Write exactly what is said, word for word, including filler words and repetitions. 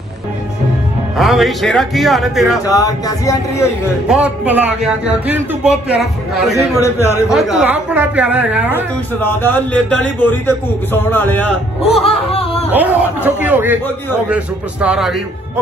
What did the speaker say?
हाँ भाई शेरा, की हाल है तेरा? अच्छा, कैसी एंट्री हुई फिर? बहुत मजा आ गया। यकीन तू बहुत प्यारा फनकार है। तुसी बड़े प्यारे फनकार। तू आप बड़ा प्यारा हैगा। तू शहज़ादा लेड वाली बोरी ते घूक सौण वाले आ। ओ पिछों की हो गई? ओ वे सुपरस्टार आ गई।